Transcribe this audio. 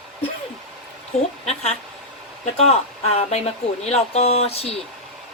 ทุบนะคะ แล้วก็ใบมะกรูดนี้เราก็ฉีก